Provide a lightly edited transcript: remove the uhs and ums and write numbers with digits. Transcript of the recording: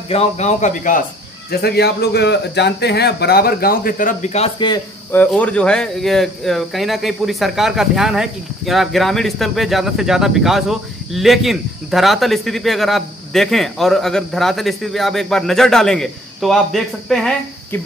गांव का विकास, जैसा कि आप लोग जानते हैं, बराबर गांव की तरफ विकास के ओर जो है कहीं ना कहीं पूरी सरकार का ध्यान है कि ग्रामीण स्तर पे ज़्यादा से ज़्यादा विकास हो। लेकिन धरातल स्थिति पे अगर आप देखें और अगर धरातल स्थिति पे आप एक बार नज़र डालेंगे तो आप देख सकते हैं कि।